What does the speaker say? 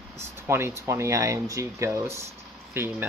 This 2020 IMG Ghost female.